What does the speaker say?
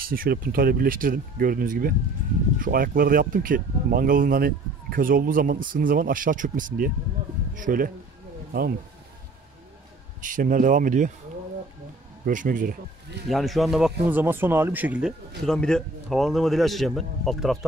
İkisini şöyle puntayla birleştirdim gördüğünüz gibi. Şu ayakları da yaptım ki mangalın hani köz olduğu zaman, ısındığı zaman aşağı çökmesin diye. Şöyle, tamam mı? İşlemler devam ediyor. Görüşmek üzere. Yani şu anda baktığımız zaman son hali bu şekilde. Şuradan bir de havalandırma deliği açacağım ben alt taraftan.